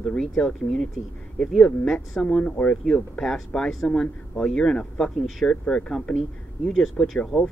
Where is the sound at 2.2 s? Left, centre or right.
Centre.